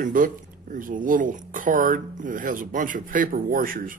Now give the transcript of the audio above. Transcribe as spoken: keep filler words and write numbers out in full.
Book, there's a little card that has a bunch of paper washers.